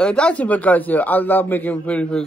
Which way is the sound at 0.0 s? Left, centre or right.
Centre.